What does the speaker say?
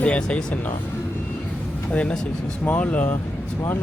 என் size என்ன? அது என்ன size? Small. Small.